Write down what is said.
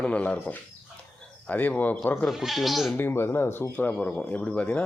நல்லாயிருக்கும். அதே பிறக்கிற குட்டி வந்து ரெண்டையும் பார்த்தீங்கன்னா சூப்பராக பிறக்கும். எப்படி பார்த்தீங்கன்னா.